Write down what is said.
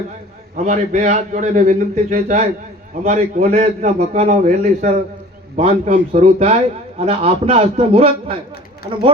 અમારી બે હાથ જોડીને વિનંતી છે સાહેબ, અમારી કોલેજના મકાનો વહેલીસર બાંધકામ શરૂ થાય અને આપના હસ્તે મુહૂર્ત થાય અને.